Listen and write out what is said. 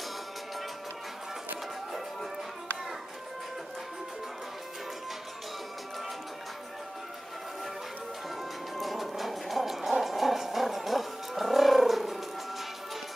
(no speech)